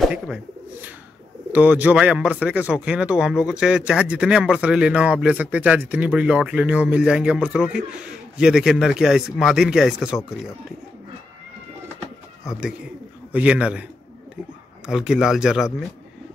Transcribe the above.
ठीक है भाई। तो जो भाई अम्बरसरे के शौकीन है तो हम लोगों से चाहे जितने अम्बरसरे लेना हो आप ले सकते हैं, चाहे जितनी बड़ी लॉट लेनी हो मिल जाएंगे अम्बरसरों की। ये देखिए नर की आइस, मादिन की आइस का शौक करिए आप, ठीक है। आप देखिए, और ये नर है, ठीक है, हल्की लाल जर्रात में।